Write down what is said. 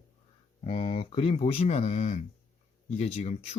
그림 보시면은 이게 지금 Q.